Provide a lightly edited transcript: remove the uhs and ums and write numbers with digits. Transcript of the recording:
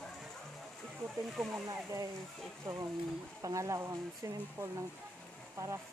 Ikutin ko muna guys itong pangalawang swimming pool ng para.